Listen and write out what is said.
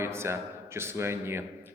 Численні.